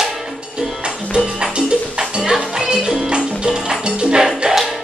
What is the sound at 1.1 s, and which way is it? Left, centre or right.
Music, right.